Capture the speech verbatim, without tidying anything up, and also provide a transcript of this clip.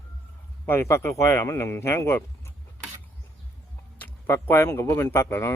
ว่าสิฟักค่อยๆอ่ะมันแห้งกว่า ฟักควายมันก็บ่เป็นฟักแล้วเนาะ